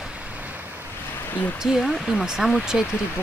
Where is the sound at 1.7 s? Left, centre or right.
Centre.